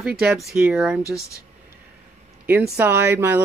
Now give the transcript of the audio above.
Deb's here. I'm just inside my